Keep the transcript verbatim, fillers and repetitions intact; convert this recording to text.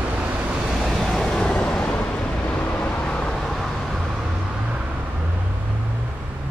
(no speech)